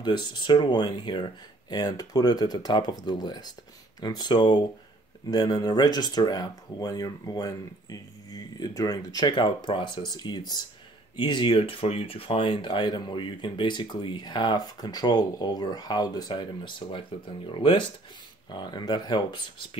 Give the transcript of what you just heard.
This sirloin here and put it at the top of the list. And so then in the Register app, during the checkout process, it's easier for you to find item, or you can basically have control over how this item is selected in your list, and that helps speed.